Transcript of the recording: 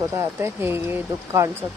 ಗೊತ್ತಾಗುತ್ತೆ ಹೇಗೆ ಇದು ಕಾಣಿಸುತ್ತೆ.